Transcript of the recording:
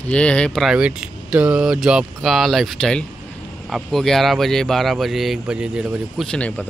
ये है private job का लाइफस्टाइल। आपको 11 बजे, 12 बजे, 1 बजे, 1:30 बजे कुछ नहीं पता।